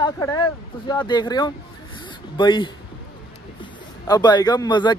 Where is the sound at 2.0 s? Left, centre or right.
Centre.